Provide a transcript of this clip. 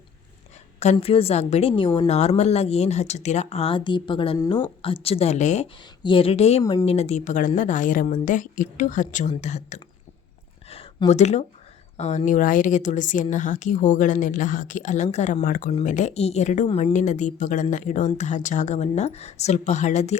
Confuse ಆಗಬೇಡಿ, ನೀವು ನಾರ್ಮಲ್ಲಾಗಿ ಏನು ಹಚ್ಚುತ್ತೀರಾ ಆ ದೀಪಗಳನ್ನು ಹಚ್ಚದಲೇ ಎರಡೇ ಮಣ್ಣಿನ ದೀಪಗಳನ್ನು ರಾಯರ ಮುಂದೆ ಇಟ್ಟು ಹಚ್ಚುವಂತಹದ್ದು. ಮೊದಲು ನೀವು ರಾಯರಿಗೆ ತುಳಸಿಯನ್ನು ಹಾಕಿ ಹೂಗಳನ್ನೆಲ್ಲ ಹಾಕಿ ಅಲಂಕಾರ ಮಾಡ್ಕೊಂಡ್ಮೇಲೆ ಈ ಎರಡು ಮಣ್ಣಿನ ದೀಪಗಳನ್ನು ಇಡುವಂತಹ ಜಾಗವನ್ನು ಸ್ವಲ್ಪ ಹಳದಿ.